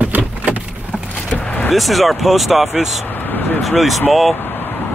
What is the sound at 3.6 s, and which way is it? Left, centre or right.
Speech, centre.